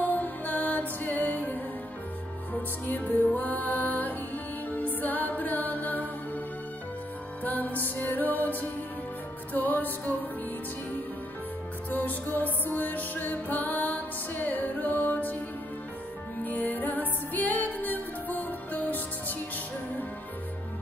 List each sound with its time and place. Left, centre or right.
0.0 s music: left
2.9 s music: left
7.4 s music: left
11.9 s music: left
16.4 s music: left